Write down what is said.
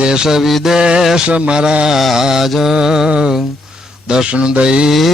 દેશ વિદેશ મહારાજ દર્શન દઈ.